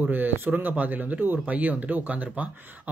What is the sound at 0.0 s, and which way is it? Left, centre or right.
Speech, right.